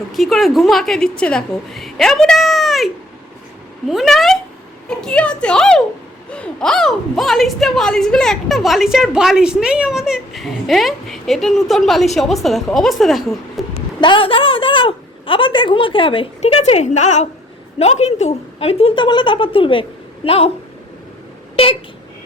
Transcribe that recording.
কি করে ঘুমাকে দিচ্ছে দেখো। এ মুনাই, মুনাই কি হচ্ছে? ও ও বালিশটা, বালিশগুলো একটা বালিশ আর বালিশ নেই আমাদের। হ্যাঁ, এটা নূতন বালিশ। অবস্থা দেখো, অবস্থা দেখো। দাঁড়াও দাঁড়াও দাঁড়াও, আবার দেখ ঘুমাতে হবে, ঠিক আছে? দাঁড়াও, ন কিন্তু আমি তুলতে বললে তারপর তুলবে। নাও, টেক।